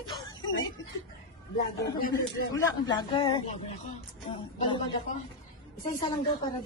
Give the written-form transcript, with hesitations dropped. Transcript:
Vlogger, vlogger, Wala akong vlogger. Vlogger ako. Palubag ako. Isa-isa lang daw para.